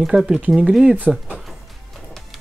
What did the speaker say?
Ни капельки не греется.